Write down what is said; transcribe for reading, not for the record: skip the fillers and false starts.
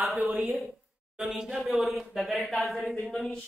पे हो रही है? इंडोनेशिया में हो रही है। The correct answer is Indonesia.